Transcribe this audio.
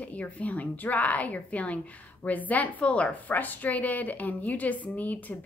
You're feeling dry, you're feeling resentful or frustrated, and you just need to